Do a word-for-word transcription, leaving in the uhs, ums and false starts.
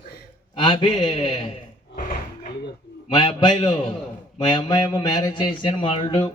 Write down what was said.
అవి మా అబ్బాయిలు, మా అమ్మాయి ఏమో మ్యారేజ్ చేసాను, మా అల్లుడు.